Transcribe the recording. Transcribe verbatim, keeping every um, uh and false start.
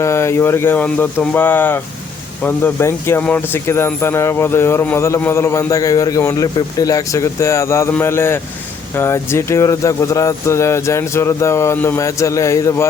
ಇವರಿಗೆ ಒಂದು ತುಂಬ ಒಂದು ಬೆಂಕಿ ಅಮೌಂಟ್ ಸಿಕ್ಕಿದೆ ಅಂತಾನೆ ಹೇಳ್ಬೋದು. ಇವರು ಮೊದಲು ಮೊದಲು ಬಂದಾಗ ಇವರಿಗೆ ಓನ್ಲಿ ಫಿಫ್ಟಿ ಲ್ಯಾಕ್ಸ್ ಸಿಗುತ್ತೆ. ಅದಾದ ಮೇಲೆ ಜಿ ಟಿ ವಿರುದ್ಧ, ಗುಜರಾತ್ ಜೈಂಟ್ಸ್ ವಿರುದ್ಧ ಒಂದು ಮ್ಯಾಚಲ್ಲಿ ಐದು ಬಾಲ್.